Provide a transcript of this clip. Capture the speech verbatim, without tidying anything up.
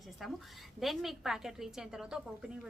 చేస్తాము. Then మీకు packet reach అయిన తర్వాత ఒక ఓపెనింగ్.